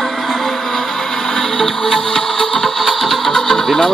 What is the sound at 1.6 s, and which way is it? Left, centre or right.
Music, centre.